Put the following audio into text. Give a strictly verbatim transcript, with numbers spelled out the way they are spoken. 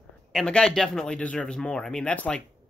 And the guy definitely deserves more. I mean, that's like